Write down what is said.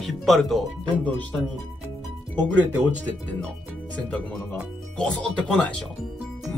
引っ張るとどんどん下にほぐれて落ちてってんの。洗濯物がゴソってこないでしょ。